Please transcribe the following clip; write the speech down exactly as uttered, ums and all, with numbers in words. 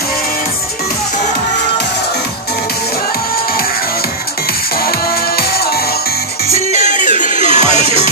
All right, let's go.